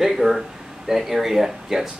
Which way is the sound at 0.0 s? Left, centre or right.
Centre.